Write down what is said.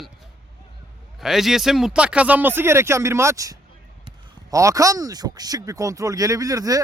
Kaya GSM mutlak kazanması gereken bir maç. Hakan çok şık bir kontrol gelebilirdi.